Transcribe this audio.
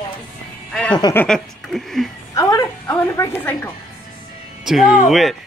I know. I want to break his ankle. Do it.